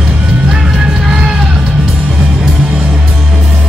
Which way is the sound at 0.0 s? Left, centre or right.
Centre.